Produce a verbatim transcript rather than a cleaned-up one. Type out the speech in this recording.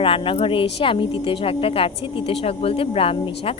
রান্নাঘরে এসে আমি তিতে শাকটা কাটছি। তিতে শাক বলতে ব্রাহ্মী শাক।